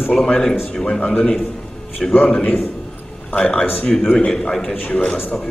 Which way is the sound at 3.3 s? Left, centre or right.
Left.